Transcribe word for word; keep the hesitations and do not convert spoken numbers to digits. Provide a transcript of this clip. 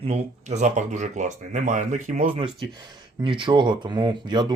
Ну, запах дуже класний. Немає ні хімозності, нічого, тому я думаю.